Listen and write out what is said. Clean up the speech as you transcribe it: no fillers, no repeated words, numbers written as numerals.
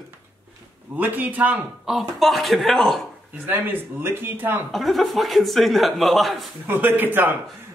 Lickitung. Oh, fucking hell. His name is Lickitung. I've never fucking seen that in my life. Lickitung.